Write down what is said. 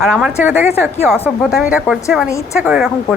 আর আমার ছেলে দেখেছো কি অসভ্যতামিটা করছে, মানে ইচ্ছা করে এরকম।